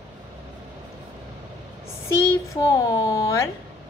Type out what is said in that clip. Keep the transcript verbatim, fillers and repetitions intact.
C for.